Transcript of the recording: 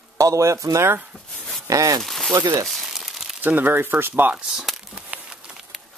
All the way up from there. And look at this. It's in the very first box.